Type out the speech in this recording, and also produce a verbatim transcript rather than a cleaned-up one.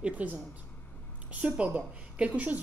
est présente. Cependant, quelque chose